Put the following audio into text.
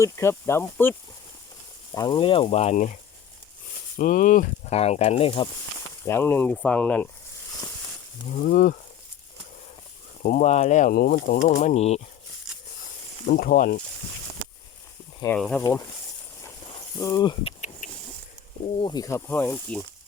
ดครับดำปึ๊ด ดังเลี้ยวบานนี่ ข้างกันเลยครับ หลังหนึ่งอยู่ฝั่งนั่น ผมว่าแล้วหนูมันต้องลงมาหนี มันทอน แห้งครับผม โอ้พี่ครับห้อยมันกิน